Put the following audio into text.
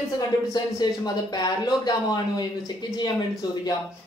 കണ്ടുപിടിച്ചതിന് ശേഷം അത് പാരലോഗ്രാം ആണോ എന്ന് ചെക്ക് ചെയ്യാൻ വേണ്ടി ചോദിക്കാം.